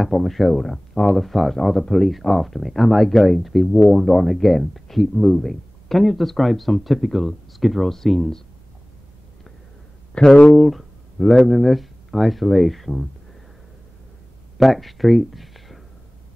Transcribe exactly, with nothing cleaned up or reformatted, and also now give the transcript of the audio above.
On the shoulder? Are the fuzz? Are the police after me? Am I going to be warned on again to keep moving? Can you describe some typical Skid Row scenes? Cold, loneliness, isolation. Back streets,